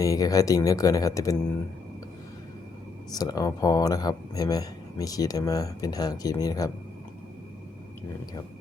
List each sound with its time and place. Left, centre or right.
0.0 s speech: centre
3.1 s speech: centre